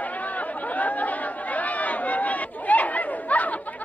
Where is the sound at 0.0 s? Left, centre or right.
Left.